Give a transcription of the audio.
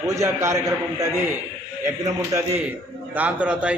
పూజా కార్యక్రమం ఉంటుంది, యజ్ఞం ఉంటుంది. దాని తర్వాత.